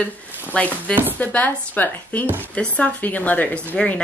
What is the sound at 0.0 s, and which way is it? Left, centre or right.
Speech, left.